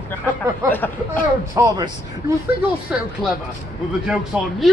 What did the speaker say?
Oh, Thomas, you think you're so clever. Well, the joke's on you.